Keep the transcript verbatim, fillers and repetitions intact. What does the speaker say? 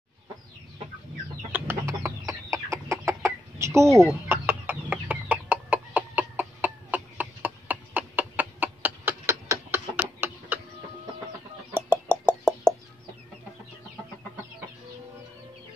Chico.